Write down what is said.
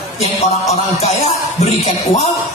Yang orang-orang kaya berikan uang.